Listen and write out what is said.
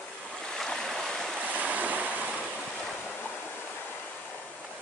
(no speech)